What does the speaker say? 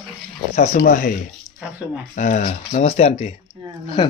सासू माँ है ये। सासू माँ। हाँ, नमस्ते आंटी। हाँ।